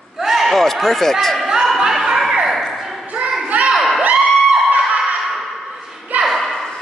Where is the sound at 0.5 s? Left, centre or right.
Centre.